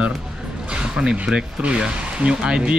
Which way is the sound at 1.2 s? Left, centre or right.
Right.